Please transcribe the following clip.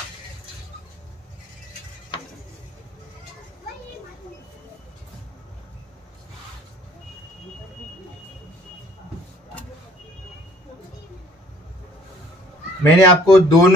मैंने आपको दोनों।